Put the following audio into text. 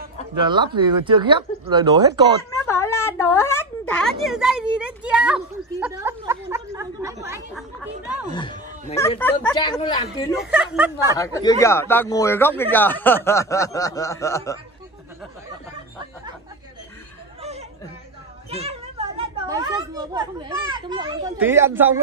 Giờ lắp thì chưa ghép rồi đổ hết cột. Nó bảo là đổ hết thả chiều dây gì đến chiều. Không kịp đâu, mà buồn con lấy của anh ấy không có kịp đâu. Mày yên tâm, Trang nó làm từ lúc xong mà. Kia kìa, đang ngồi ở góc kia kìa. Tí ăn xong.